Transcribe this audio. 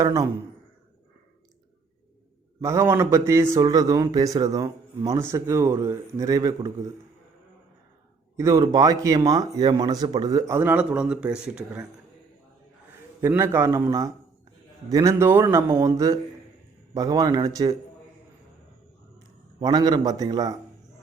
காரணம், பகவானை பற்றி சொல்கிறதும் பேசுகிறதும் மனசுக்கு ஒரு நிறைவை கொடுக்குது. இது ஒரு பாக்கியமாக என் மனசு படுது. அதனால தொடர்ந்து பேசிகிட்டு இருக்கிறேன். என்ன காரணம்னா, தினந்தோறும் நம்ம பகவானை நினச்சி வணங்குறோம் பார்த்தீங்களா?